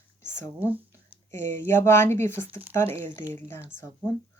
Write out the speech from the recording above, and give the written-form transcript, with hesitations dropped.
Bir sabun. Yabani bir fıstıktan elde edilen sabun.